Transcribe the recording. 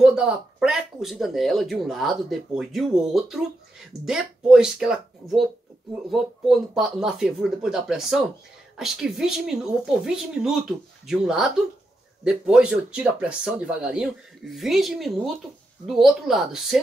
Vou dar uma pré-cozida nela de um lado, depois de outro. Depois que ela vou pôr na fervura depois da pressão, acho que 20 minutos, vou pôr 20 minutos de um lado, depois eu tiro a pressão devagarinho, 20 minutos do outro lado.